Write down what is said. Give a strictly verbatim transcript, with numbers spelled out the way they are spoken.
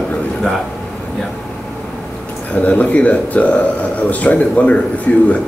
Really. That, yeah. And I'm looking at, uh, I was trying to wonder if you.